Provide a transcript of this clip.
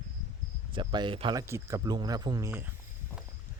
จะไปภารกิจกับลุงนะพรุ่งนี้